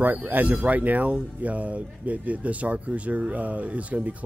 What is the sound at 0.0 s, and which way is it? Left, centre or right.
Speech, right.